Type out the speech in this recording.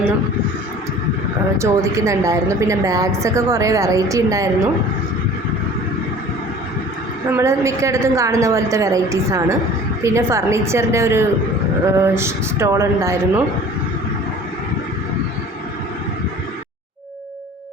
ചോദിക്കുന്നുണ്ടായിരുന്നു. പിന്നെ ബാഗ്സൊക്കെ കുറേ വെറൈറ്റി ഉണ്ടായിരുന്നു. നമ്മൾ മിക്കയിടത്തും കാണുന്ന പോലത്തെ വെറൈറ്റീസാണ്. പിന്നെ ഫർണിച്ചറിന്റെ ഒരു സ്റ്റോളുണ്ടായിരുന്നു.